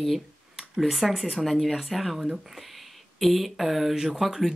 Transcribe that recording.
Le 5, c'est son anniversaire à Renaud. Et je crois que le